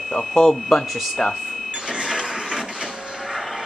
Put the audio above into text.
A whole bunch of stuff.